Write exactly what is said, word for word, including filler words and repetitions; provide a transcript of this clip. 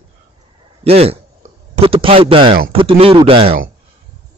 Yeah. Put the pipe down. Put the needle down.